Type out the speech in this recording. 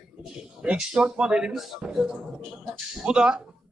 X4 modelimiz. Bu da